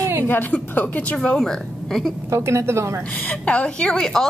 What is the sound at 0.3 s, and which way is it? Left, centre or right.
Speech, left.